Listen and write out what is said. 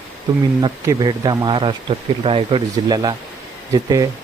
तुम्ही नक्की भेट द्या महाराष्ट्रातील रायगड जिल्ह्याला, जिथे.